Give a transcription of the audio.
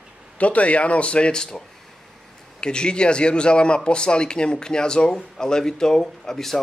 Toto je Jánovo svedectvo. Keď Židia z Jeruzalema poslali k nemu kňazov a levitov, aby sa